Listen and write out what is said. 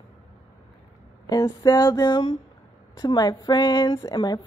and sell them to my friends and my